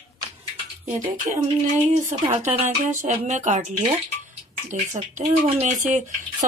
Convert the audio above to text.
ये देखिए हमने ये सब चार तरह के शेप में काट लिया, देख सकते हैं। अब हम ऐसे सब।